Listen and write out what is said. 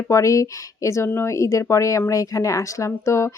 পরেই এজন্য ঈদের পরেই আমরা এখানে আসলাম। তো।